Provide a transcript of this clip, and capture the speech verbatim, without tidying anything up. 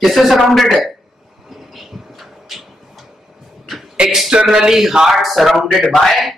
किससे सराउंडेड है? Externally heart surrounded by.